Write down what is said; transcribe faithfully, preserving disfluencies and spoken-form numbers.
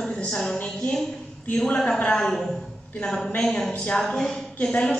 Από τη Θεσσαλονίκη, τη Ρούλα Καπράλου, την αγαπημένη ανιψιά του και τέλος.